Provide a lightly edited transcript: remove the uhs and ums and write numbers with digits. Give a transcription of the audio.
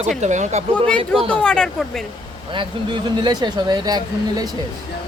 করতে হবে, কারণ কাপড়গুলো অনেক খুবই দ্রুত কম আছে। অর্ডার করবেন। মানে একজন দুইজন নিলেই শেষ হবে, এটা একজন নিলেই শেষ।